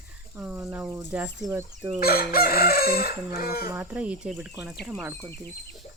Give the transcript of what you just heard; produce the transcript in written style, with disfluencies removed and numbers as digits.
ನಾವು ಜಾಸ್ತಿ ಹೊತ್ತು ಟೈಮ್ ಸ್ಪೆಂಡ್ ಮಾಡುವಾಗ ಮಾತ್ರ ಈಚೆ ಬಿಟ್ಕೊಳೋ ಥರ ಮಾಡ್ಕೊತೀವಿ.